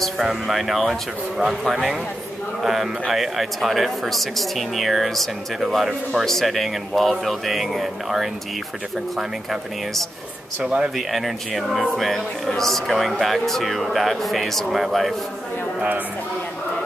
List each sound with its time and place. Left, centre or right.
0.0 s speech: centre
10.6 s speech: centre
11.0 s speech: centre